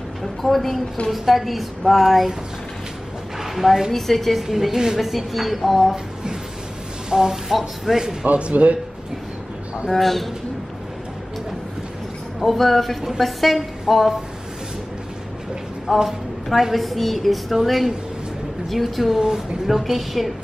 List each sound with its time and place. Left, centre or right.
0.2 s a woman's voice: centre
3.3 s a sound: centre
3.9 s a woman's voice: centre
4.4 s a woman's voice: centre
7.1 s speech: centre
7.5 s a woman's voice: centre
8.0 s speech: centre
8.3 s speech: right
9.8 s a woman's voice: centre
12.4 s a woman's voice: centre
15.9 s a woman's voice: centre
18.7 s a woman's voice: centre
19.1 s a woman's voice: centre
19.7 s a woman's voice: centre